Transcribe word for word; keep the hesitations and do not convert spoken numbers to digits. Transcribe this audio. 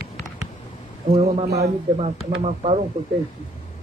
Àwọn èèyàn máa máa ní kẹ́ máa máa parọ́ nǹkan tẹ́ ẹ̀ ṣe.